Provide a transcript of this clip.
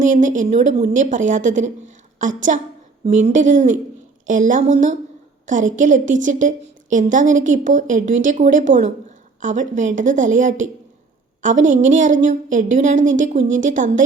എന്ന് എന്നോട് മുന്നേ പറയാത്തതിന്. അച്ഛാ, മിണ്ടരുത് നീ. എല്ലാം ഒന്ന് കരയ്ക്കലെത്തിച്ചിട്ട് എന്താ നിനക്ക് ഇപ്പോൾ എഡ്വിന്റെ കൂടെ പോണോ? അവൾ വേണ്ടെന്ന് തലയാട്ടി. അവൻ എങ്ങനെ അറിഞ്ഞു എഡ്വിനാണ് നിന്റെ കുഞ്ഞിന്റെ തന്ത?